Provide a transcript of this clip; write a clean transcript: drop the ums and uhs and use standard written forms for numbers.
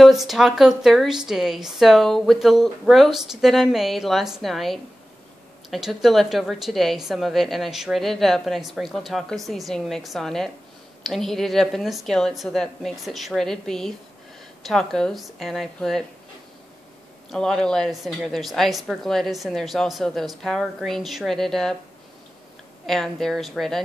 So it's Taco Thursday. So with the roast that I made last night, I took the leftover today, some of it, and I shredded it up and I sprinkled taco seasoning mix on it and heated it up in the skillet, so that makes it shredded beef tacos. And I put a lot of lettuce in here. There's iceberg lettuce, and there's also those power greens shredded up, and there's red